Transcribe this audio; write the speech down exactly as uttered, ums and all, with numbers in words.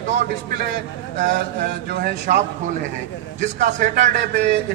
दो डिस्प्ले जो है शॉप खोले हैं, जिसका सैटरडे पे।